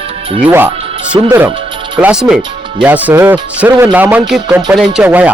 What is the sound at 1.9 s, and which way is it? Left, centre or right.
Speech, centre.